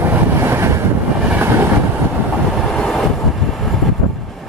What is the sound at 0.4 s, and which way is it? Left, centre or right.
Vehicle, right.